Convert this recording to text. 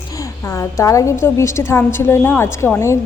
আর তার আগে তো বৃষ্টি থামছিলই না, আজকে অনেক।